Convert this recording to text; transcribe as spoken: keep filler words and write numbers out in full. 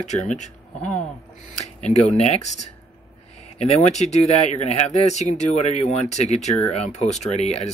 Your image. Oh. And go next. And then once you do that, you're gonna have this. You can do whatever you want to get your um, post ready. I just